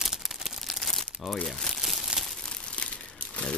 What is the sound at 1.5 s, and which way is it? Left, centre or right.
Speech, centre.